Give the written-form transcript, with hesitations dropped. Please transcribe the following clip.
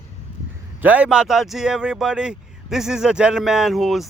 Jai Mataji, everybody. This is a gentleman who's